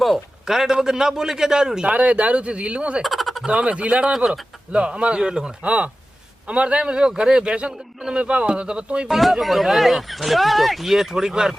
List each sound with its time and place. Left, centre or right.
0.4 s a man's voice: centre
1.9 s speech: right
3.0 s frog: centre
3.4 s speech: right
9.0 s speech: centre